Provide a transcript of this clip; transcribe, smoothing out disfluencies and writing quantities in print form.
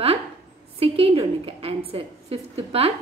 Part, second ஒன்றுக்கு answer fifth part.